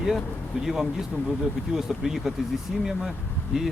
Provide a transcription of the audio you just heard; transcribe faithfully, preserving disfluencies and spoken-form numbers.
Тоді вам дійсно буде хотілося приїхати зі сім'ями і.